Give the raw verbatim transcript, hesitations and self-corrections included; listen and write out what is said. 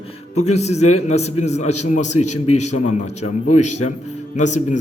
Bugün size nasibinizin açılması için bir işlem anlatacağım. Bu işlem nasibiniz